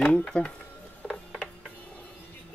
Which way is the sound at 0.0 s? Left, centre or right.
Centre.